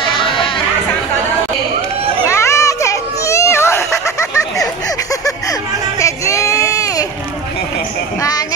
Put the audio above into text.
哇，姐姐，姐姐，哇！